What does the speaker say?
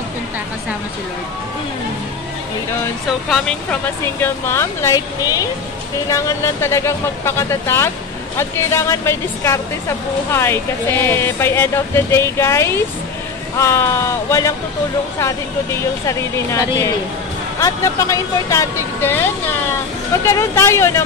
Punta kasama si Lord. Ayun. So, coming from a single mom like me, kailangan lang talagang magpakatatag at kailangan may diskarte sa buhay. Kasi by end of the day, guys, walang tutulong sa atin kundi yung sarili natin. Sarili. At napaka-importante din na magkaroon tayo ng